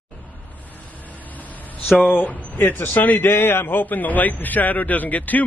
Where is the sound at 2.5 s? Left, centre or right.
Left.